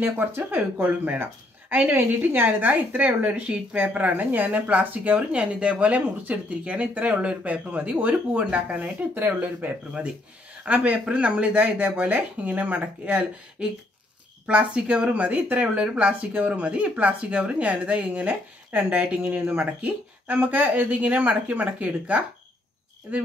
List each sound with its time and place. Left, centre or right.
0.0 s a woman's voice: right